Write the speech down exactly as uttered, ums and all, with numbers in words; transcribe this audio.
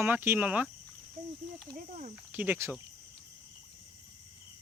মামা কি মামা কি দেখছো?